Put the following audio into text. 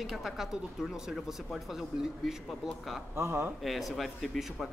Tem que atacar todo turno, ou seja, você pode fazer o bicho pra blocar. É, você vai ter bicho pra